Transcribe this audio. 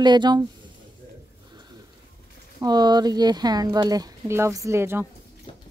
ले जाऊं और ये हैंड वाले ग्लव्स ले जाऊं।